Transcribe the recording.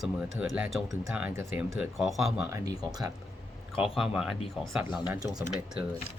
สมอเถิด และจงถึงทางอันเกษมเถิด ขอความหวังอันดีของสัตว์เหล่านั้นจงสำเร็จเถิด